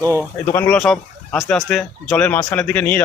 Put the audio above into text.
তো এই দোকানগুলো সব আস্তে আস্তে জলের মাঝখানের দিকে নিয়ে।